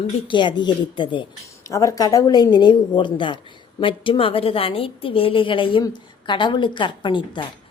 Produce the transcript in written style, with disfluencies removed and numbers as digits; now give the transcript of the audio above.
நம்பிக்கை அதிகரித்தது. அவர் கடவுளை நினைவு கூர்ந்தார் மற்றும் அவரது அனைத்து வேலைகளையும் கடவுளுக்கு அர்ப்பணித்தார்.